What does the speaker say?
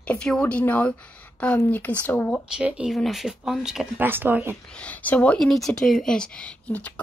If you already know, you can still watch it even if you're fun to get the best lighting. So what you need to do is you need to